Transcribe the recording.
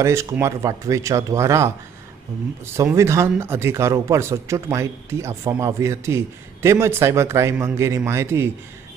પરેશકુમાર વાટવેચા દ્વારા સંવિધાન અધિકારો પર સચોટ માહિતી આપવામાં આવી હતી, તેમજ સાયબર ક્રાઇમ અંગેની માહિતી.